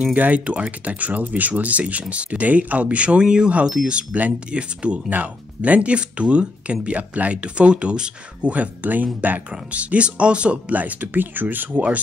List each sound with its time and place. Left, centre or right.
0.0 s speech: right